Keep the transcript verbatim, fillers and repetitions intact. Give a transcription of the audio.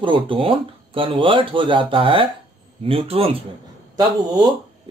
Proton convert हो जाता है न्यूट्रॉन्स में, तब वो।